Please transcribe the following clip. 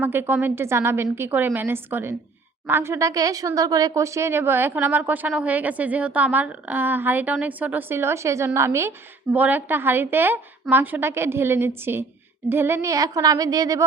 আমাকে কমেন্টে জানাবেন কি করে ম্যানেজ করেন। মাংসটাকে সুন্দর করে কষিয়ে নেব। এখন আমার কষানো হয়ে গেছে। যেহেতু আমার হাঁড়িটা অনেক ছোট ছিল সেই জন্য আমি বড় একটা হাঁড়িতে মাংসটাকে ঢেলে নিচ্ছি। ঢেলে নিয়ে এখন আমি দিয়ে দেব।